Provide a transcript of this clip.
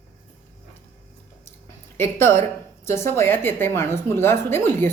एकतर जसं वयात येतंय माणूस, मुलगा असू दे मुलगी.